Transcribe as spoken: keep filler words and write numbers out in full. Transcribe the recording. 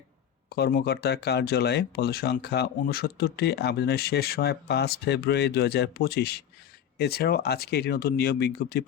কর্মকর্তার কার্যালয়ে, পদসংখ্যা উনসত্তরটি, আবেদনের শেষ সময় পাঁচ ফেব্রুয়ারি দু হাজার পঁচিশ। এছাড়াও আজকে একটি নতুন নিয়োগ বিজ্ঞপ্তি।